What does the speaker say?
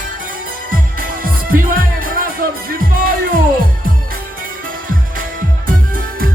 Співаємо разом зі мною!